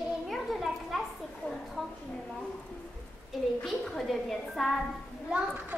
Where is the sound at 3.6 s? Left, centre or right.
Centre.